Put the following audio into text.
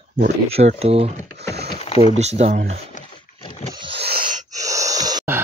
More easier to pour this down.